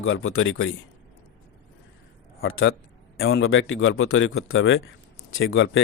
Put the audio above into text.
গল্প তৈরি করি। অর্থাৎ এমনভাবে একটি গল্প তৈরি করতে হবে, সেই গল্পে।